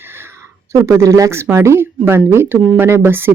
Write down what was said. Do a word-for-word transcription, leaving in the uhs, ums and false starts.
ಸ್ವಲ್ಪ ಹೊತ್ತು ರಿಲ್ಯಾಕ್ಸ್ ಮಾಡಿ ಬಂದ್ವಿ. ತುಂಬಾನೇ ಬಸ್.